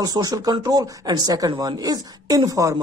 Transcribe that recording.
Social control and second one is informal.